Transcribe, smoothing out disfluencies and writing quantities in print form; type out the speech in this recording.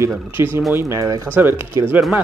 Ayuda muchísimo y me deja saber que quieres ver más.